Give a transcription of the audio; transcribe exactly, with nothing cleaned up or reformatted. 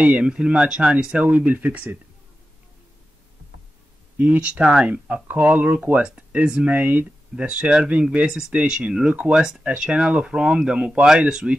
مثل ما كان يسوي بال fixed. Each time a call request is made, the serving base station requests a channel from the mobile switch.